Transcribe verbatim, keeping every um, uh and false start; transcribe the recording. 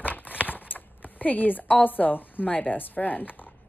Piggy is also my best friend.